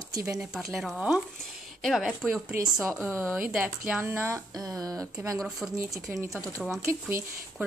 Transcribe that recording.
Ve ne parlerò. E vabbè, poi ho preso i Deplian che vengono forniti, che ogni tanto trovo anche qui.